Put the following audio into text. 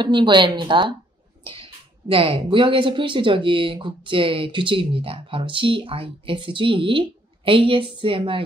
니보입니다. 네, 무역에서 필수적인 국제 규칙입니다. 바로 CISG, ASMR.